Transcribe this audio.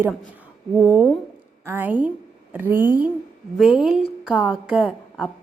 ஓம் I'm ரீம் வேல் காக்க.